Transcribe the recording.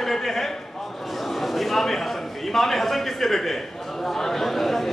बेटे हैं? इमाम हसन के। इमाम हसन किसके बेटे हैं?